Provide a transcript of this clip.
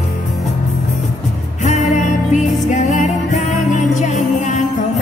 Hadapi segala rintangan, jangan kau.